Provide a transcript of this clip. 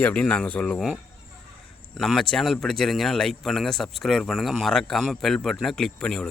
அப்படின்னு நாங்கள் சொல்லுவோம். நம்ம சேனல் பிடிச்சிருந்துச்சின்னா லைக் பண்ணுங்கள், சப்ஸ்கிரைப் பண்ணுங்கள், மறக்காமல் பெல் பட்டனை கிளிக் பண்ணி விடுங்க.